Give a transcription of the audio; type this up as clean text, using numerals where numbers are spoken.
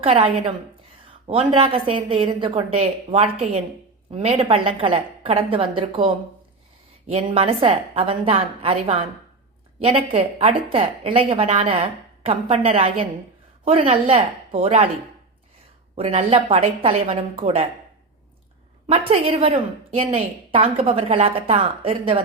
ராயனும் ஒன்றாக சேர்ந்து இருந்து கொண்டே வாழ்க்கையின் மேடு பள்ளங்களை கடந்து வந்திருக்கோம். என் மனச அவன்தான் அறிவான். எனக்கு அடுத்த இளையவனான கம்பண்ணராயன் ஒரு நல்ல போராளி, ஒரு நல்ல படைத்தலைவனும் கூட. மற்ற இருவரும் என்னை தாங்குபவர்களாகத்தான் இருந்து.